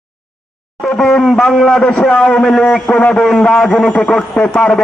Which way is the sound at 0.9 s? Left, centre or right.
Centre.